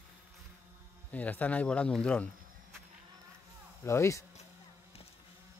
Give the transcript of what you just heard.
Mira, están ahí volando un dron. ¿Lo oís?